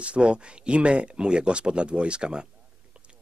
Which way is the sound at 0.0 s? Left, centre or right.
Right.